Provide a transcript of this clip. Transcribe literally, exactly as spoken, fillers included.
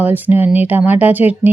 కావాల్సినవన్నీ టమాటా చట్నీ.